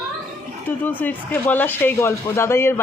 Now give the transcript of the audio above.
তুতুল সুইটসকে বলা সেই গল্প দাদাইয়ের।